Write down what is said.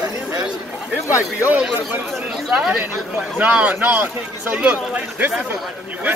It might be over. Nah. So look, this is a.